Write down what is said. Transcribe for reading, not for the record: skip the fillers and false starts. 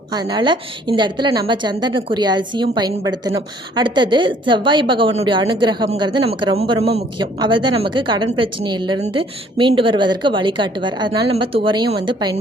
அதனால் இந்த இடத்துல நம்ம சந்திரனுக்குரிய அரிசியும் பயன்படுத்தணும். அடுத்தது செவ்வாய் பகவானுடைய அனுகிரகம்ங்கிறது நமக்கு ரொம்ப ரொம்ப முக்கியம். அவர் தான் நமக்கு கடன் பிரச்சனையிலிருந்து மீண்டு வருவதற்கு வழிகாட்டுவார். அதனால் நம்ம துவரையும் வந்து.